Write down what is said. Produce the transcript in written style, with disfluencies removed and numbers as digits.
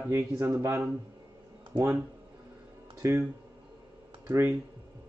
Yankees on the bottom. 1, 2, 3.